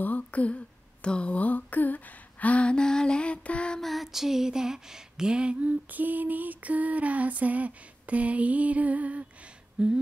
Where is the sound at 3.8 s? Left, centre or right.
Centre; by 9.3 s right.